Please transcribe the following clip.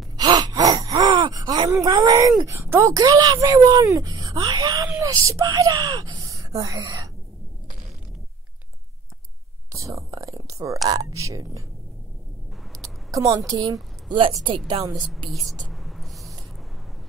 Ha ha ha! I'm going to kill everyone! I am the spider! Time for action. Come on, team. Let's take down this beast.